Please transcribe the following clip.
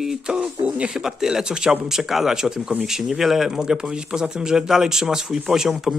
to głównie chyba tyle, co chciałbym przekazać o tym komiksie. Niewiele mogę powiedzieć poza tym, że dalej trzyma swój poziom.